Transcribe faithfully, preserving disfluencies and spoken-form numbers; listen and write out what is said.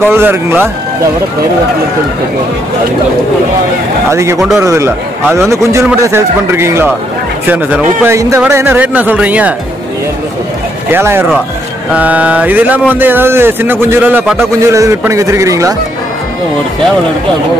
அவ்வளோதான் இருக்குங்களா? அது இங்கே கொண்டு வர்றது இல்லை. அது வந்து குஞ்சுகள் மட்டும் சேல்ஸ் பண்ணிருக்கீங்களா? சரிண்ணா சரி. இப்போ இந்த விட என்ன ரேட்னா சொல்கிறீங்க? ஏழாயிரம் ரூபா. இது இல்லாமல் வந்து ஏதாவது சின்ன குஞ்சுகள் இல்லை பட்டை குஞ்சுகள் எதுவும் விற்பனைக்கு வச்சிருக்கிறீங்களா? ஒரு சேவல் இருக்குது, அது.